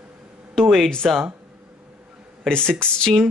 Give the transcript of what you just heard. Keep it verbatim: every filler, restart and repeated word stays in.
Two eight za, that is sixteen.